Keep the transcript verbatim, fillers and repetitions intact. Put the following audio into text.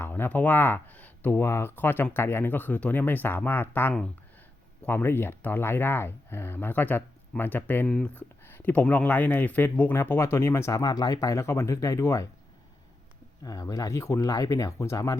นะ เพราะว่าตัวข้อจำกัดอีกอันหนึงก็คือตัวนี้ไม่สามารถตั้ง ความละเอียดตอนไลฟ์ได้อ่ามันก็จะมันจะเป็น ที่ผมลองไลฟ์ใน Facebook นะเพราะว่าตัวนี้มันสามารถไลฟ์ไปแล้วก็บันทึกได้ด้วย อ่าเวลาที่คุณไลฟ์ไปเนี่ยคุณสามารถ